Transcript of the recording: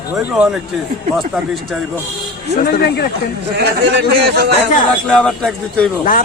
হইব অনেকটি, বস্তা 20টা হইব। রাখলে আবার ট্যাক্স দিতে হইব।